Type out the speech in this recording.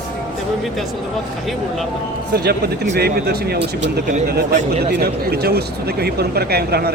त्यामुळे मी त्या संदर्भात काही बोलणार नाही. सर, ज्या पद्धतीने VIP दर्शन यावर्षी बंद करण्यात आलं, त्या पद्धतीनं पुढच्या वर्षी सुद्धा किंवा ही परंपरा कायम राहणार?